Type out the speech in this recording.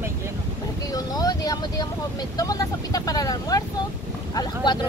Me lleno. Porque yo no, digamos, me tomo una sopita para el almuerzo, a las 4.